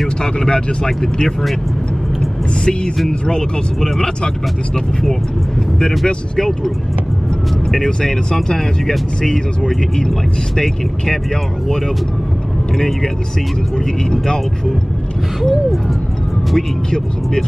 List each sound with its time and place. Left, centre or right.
0.2 s speech: centre
3.1 s speech: centre
5.8 s speech: centre
7.7 s speech: centre
12.7 s speech: centre
14.1 s speech: centre
16.5 s speech: centre